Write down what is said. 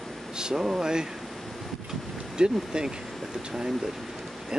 So I didn't think at the time that